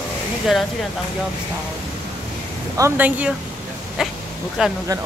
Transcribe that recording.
Ini garansi dan tanggung jawab setahun. Om, thank you. Bukan.